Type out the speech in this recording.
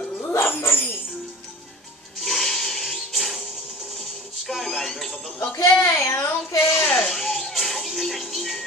Love money. Skylanders of the Okay, I don't care.